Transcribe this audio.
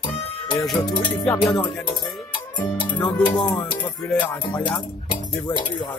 Et je trouve hyper bien organisé, un engouement populaire incroyable, des voitures.